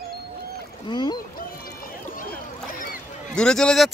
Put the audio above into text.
দূরে চলে যাচ্ছে।